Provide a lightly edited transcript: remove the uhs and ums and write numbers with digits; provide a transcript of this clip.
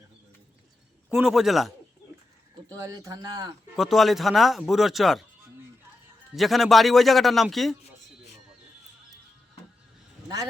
কোন উপজেলা? কোতোয়ালি থানা। কোতোয়ালি থানা, বুড়োর চর। যেখানে বাড়ি ওই জায়গাটার নাম কি?